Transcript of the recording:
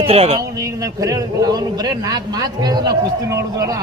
ಅವನು ಈಗ ನಾವು ಖರೆ ಹೇಳಿದ್ರೆ ಅವನು ಬರೇ ನಾಲ್ಕು ಮಾತು ಕೇಳಿದ್ರೆ ನಾವು ಕುಸ್ತಿ ನೋಡುದು.